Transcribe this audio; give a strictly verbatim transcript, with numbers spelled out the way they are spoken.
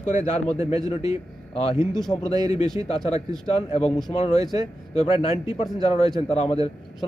করে, যার মধ্যে মেজরিটি হিন্দু সম্প্রদায়েরই বেশি, তাছাড়া খ্রিস্টান এবং মুসলমান রয়েছে। তবে প্রায় নাইনটি পার্সেন্ট যারা রয়েছেন তারা আমাদের।